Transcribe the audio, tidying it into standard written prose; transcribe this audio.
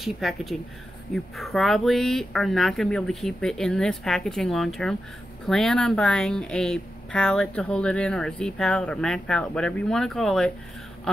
Cheap packaging. You probably are not going to be able to keep it in this packaging long term. Plan on buying a palette to hold it in, or a Z palette or MAC palette, whatever you want to call it.